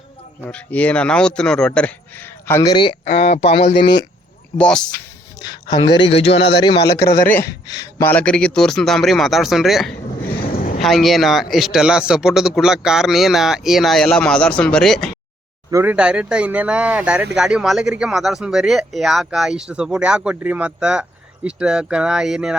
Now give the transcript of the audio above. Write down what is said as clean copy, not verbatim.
ನೋಡ್ರಿ, ಏನು ಅನಾಹುತ ನೋಡ್ರಿ ಒಟ್ಟಾರೆ. ಹಂಗರಿ ಪಾಮಲದಿನ್ನಿ ಬಾಸ್ ಹಂಗರಿ ಗಜು ಅನ್ನೋದ ರೀ, ಮಾಲಕರು ಅದ ರೀ. ಮಾಲಕರಿಗೆ ತೋರ್ಸಂತಾಂಬ್ರಿ, ಮಾತಾಡ್ಸೋಣ್ರಿ. ಹಂಗೇನ ಇಷ್ಟೆಲ್ಲ ಸಪೋರ್ಟದು ಕೊಡ್ಲಕ್ಕ ಕಾರಣ ಏನ ಏನ ಎಲ್ಲ ಮಾತಾಡ್ಸೋಣ ಬರ್ರಿ. ನೋಡ್ರಿ, ಡೈರೆಕ್ಟ್ ಇನ್ನೇನ ಡೈರೆಕ್ಟ್ ಗಾಡಿ ಮಾಲಕರಿಗೆ ಮಾತಾಡ್ಸೋಣ ಬರ್ರಿ. ಯಾಕ ಇಷ್ಟು ಸಪೋರ್ಟ್ ಯಾಕೆ ಕೊಟ್ರಿ ಮತ್ತು ಇಷ್ಟು ಕಣ ಏನೇನು?